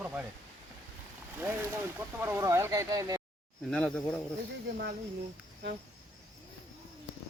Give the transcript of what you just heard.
কত বড় বড় এলাকা এটা। নালাতে বড় বড়। এই যে মাছ।